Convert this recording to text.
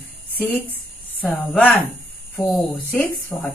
6 7 4 6 4.